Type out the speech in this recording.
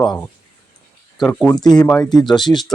आहोत. तर कोणतीही माहिती जशीच.